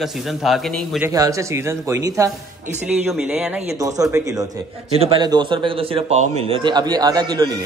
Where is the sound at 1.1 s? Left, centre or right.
Centre.